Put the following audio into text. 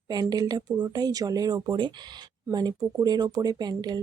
প্যান্ডেলটা পুরোটাই জলের ওপরে, মানে পুকুরের ওপরে প্যান্ডেল।